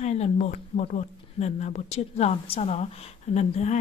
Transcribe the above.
Hai lần bột, một bột lần là bột chiên giòn, sau đó lần thứ hai.